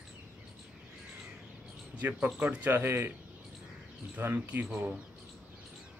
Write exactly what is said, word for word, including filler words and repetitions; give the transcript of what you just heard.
ये पकड़ चाहे धन की हो।